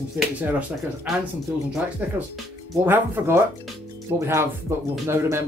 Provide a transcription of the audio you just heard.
Some State Server stickers and some Tools and Track stickers. What we haven't forgot, what we have, but we've now remembered.